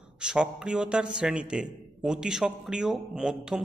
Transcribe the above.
সক্রিয়তার শ্রেণীতে অতি সক্রিয়, মধ্যম।